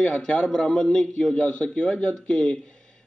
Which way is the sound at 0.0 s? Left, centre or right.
Left.